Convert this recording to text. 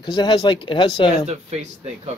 Because it has like, it has the face thing cover.